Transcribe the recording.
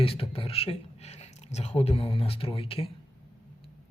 101. Заходимо в настройки.